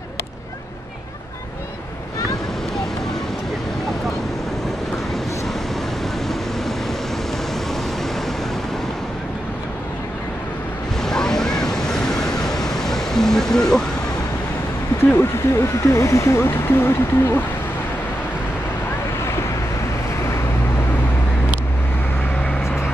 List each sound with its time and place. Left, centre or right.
11.0 s waves: centre
15.0 s speech: left